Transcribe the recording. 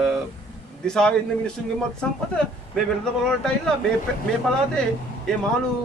දිසාවේ ඉන්න මිනිස්සුන්ගේ මත්ස්‍ය සම්පත මේ වෙළඳපොළ වලට ඇවිල්ලා මේ පළාතේ ඒ මාළු.